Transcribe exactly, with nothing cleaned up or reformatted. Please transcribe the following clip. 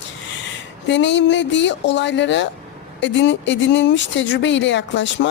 Deneyimlediği olaylara edin- edinilmiş tecrübe ile yaklaşma.